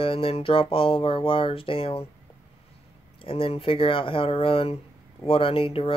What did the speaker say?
And then drop all of our wires down and then figure out how to run what I need to run.